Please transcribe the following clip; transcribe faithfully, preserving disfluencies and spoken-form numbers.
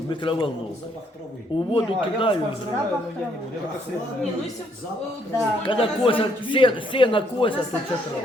Микроволновку. Запах травы. У воду А, я вас кидаю. Поздравляю, но я не буду. Я только среднее. Не, ну если Запах Да. Когда косят, сено, сено косят, тут все.